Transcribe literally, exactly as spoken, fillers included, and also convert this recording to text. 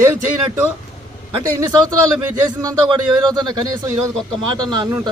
ఏం చేయనట్టు అంటే ఇన్ని సంవత్సరాలు మీరు చేసిందంతా కూడా ఏ రోజున కనీసం ఈ రోజుకి ఒక్క మాట అన్న అన్నుంటారు.